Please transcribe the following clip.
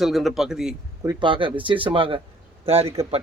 செல்கின்ற பகுதி குறிப்பாக விசேஷமாக தயாரிக்கப்பட்ட.